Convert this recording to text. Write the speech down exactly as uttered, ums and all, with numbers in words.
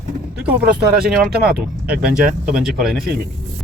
Tylko po prostu na razie nie mam tematu. Jak będzie, to będzie kolejny filmik.